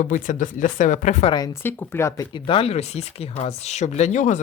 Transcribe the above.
Добитися для себе преференцій, купляти і далі російський газ, щоб для нього.